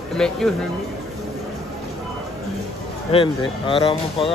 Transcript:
Gente, ahora vamos a pagar.